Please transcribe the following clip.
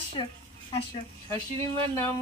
আসো আসো। শাশুড়ি মা।